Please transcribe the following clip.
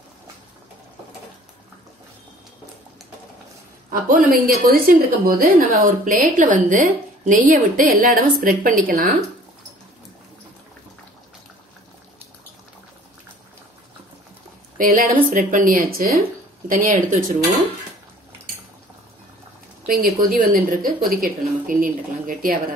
அப்போ நம்ம இங்க கொதிச்சுட்டு இருக்கும் போது நம்ம ஒரு பிளேட்ல வந்து நெய்யை விட்டு எல்லா இடமும் ஸ்ப்ரெட் பண்ணிக்கலாம். இப்போ எல்லா இடமும் ஸ்ப்ரெட் பண்ணியாச்சு. தனியா எடுத்து வச்சிருவோம். இப்போ இங்க கொதி வந்துட்டு இருக்கு, கொதிக்கட்டும். நம்ம கிண்டின்னு இருக்கலாம், கெட்டியா வர.